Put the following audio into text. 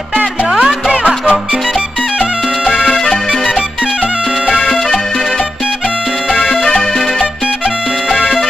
Perdió.